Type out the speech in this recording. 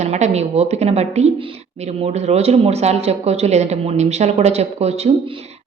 అనమాట. మీ ఓపికను బట్టి మీరు 3 రోజులు 3 సార్లు చెప్పుకోవచ్చు, లేదంటే 3 నిమిషాలు కూడా చెప్పుకోవచ్చు.